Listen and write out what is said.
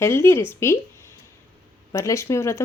Healthy recipe. Varalakshmi Vratam.